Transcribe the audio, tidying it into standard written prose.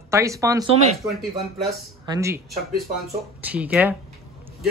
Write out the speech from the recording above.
27,500 में। S21 plus। हाँ जी। 26,500। ठीक है। ये।